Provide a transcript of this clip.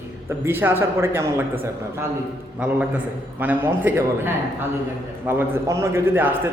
তো ভিসা আসার পরে কেমন লাগতেছে আপনার? ভালোই। ভালো লাগতেছে, মানে মন থেকে বলেন। হ্যাঁ, ভালোই লাগতেছে। ভালো লাগতেছে। অন্য কেউ যদি আসতে